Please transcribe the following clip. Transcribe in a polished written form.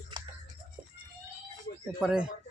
এরপরে।